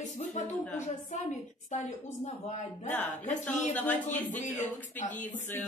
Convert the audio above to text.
То есть вы потом уже сами стали узнавать, да? Да, я стала узнавать, ездить в экспедицию.